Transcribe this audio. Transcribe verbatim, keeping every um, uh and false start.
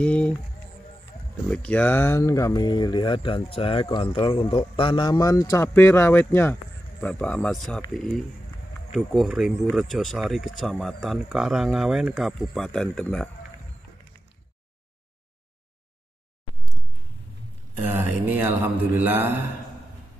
Demikian kami lihat dan cek kontrol untuk tanaman cabai rawitnya Bapak Ahmad Sapi'i, Dukuh Rimbu Rejosari, Kecamatan Karangawen, Kabupaten Demak. Nah, ini alhamdulillah.